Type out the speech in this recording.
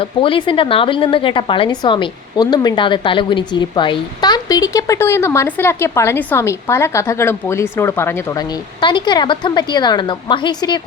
പോലീസിന്റെ നാവിൽ നിന്ന് കേട്ട പളനിസ്വാമി ഒന്നും മിണ്ടാതെ തലകുനിച്ചിരിപ്പായി. താൻ പിടിക്കപ്പെട്ടു എന്ന് മനസ്സിലാക്കിയ പളനിസ്വാമി പല കഥകളും പോലീസിനോട് പറഞ്ഞു തുടങ്ങി. തനിക്കൊരബദ്ധം പറ്റിയതാണെന്നും മഹേശ്വരിയെ